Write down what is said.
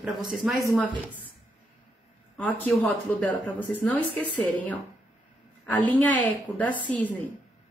Pra vocês mais uma vez. Ó, aqui o rótulo dela pra vocês não esquecerem, ó. A linha Eco da Cisne.